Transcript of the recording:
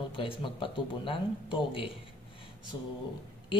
Guys, magpatubo ng toge. So,